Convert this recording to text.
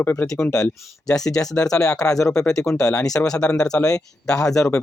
रुपये प्रति क्विंटल. जास्तीत जास्त दर चालू आहे 11,000 रुपये प्रति क्विंटल आणि सर्वसाधारण दर चालू आहे 10,000 रुपये.